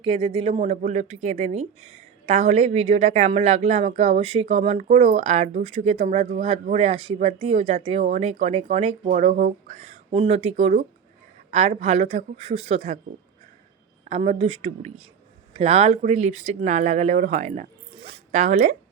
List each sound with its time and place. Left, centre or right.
0.0 s a woman's voice: right
14.0 s a woman's voice: right